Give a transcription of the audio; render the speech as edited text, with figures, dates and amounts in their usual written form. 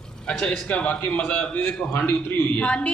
अच्छा, इसका वाकई मजा, देखो हांडी उतरी हुई है। हांडी।